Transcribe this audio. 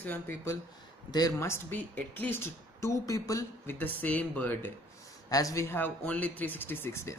People, there must be at least two people with the same birthday, as we have only 366 days.